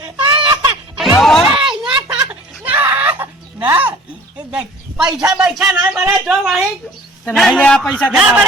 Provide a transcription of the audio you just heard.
ના, એ નહીં. પૈસા પૈસા ના મળે જો વાહી. તો નહીં લે આ પૈસા. ના મળે.